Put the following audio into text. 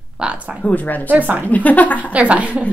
Wow, it's fine. Who would you rather? They're fine. They're fine.